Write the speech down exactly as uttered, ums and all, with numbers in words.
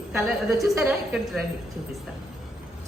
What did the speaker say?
Colour అదో చూసారా? ఇక్కడ చూడండి, చూపిస్తాను.